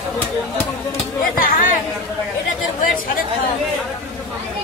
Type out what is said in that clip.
এটা তোর বউয়ের সাথে।